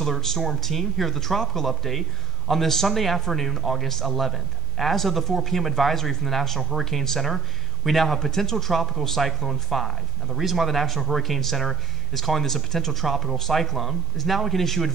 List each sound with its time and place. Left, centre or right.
0.4 s speech: centre